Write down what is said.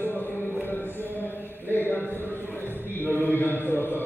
La sua liberazione, lei danzò il suo destino, lui danzò la sua.